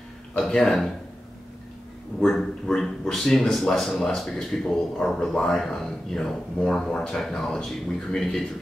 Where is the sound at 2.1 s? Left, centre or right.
Centre.